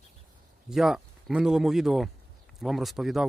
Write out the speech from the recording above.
Я в минулому відео вам розповідав.